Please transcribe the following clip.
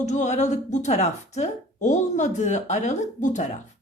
Olduğu aralık bu taraftı. Olmadığı aralık bu taraf.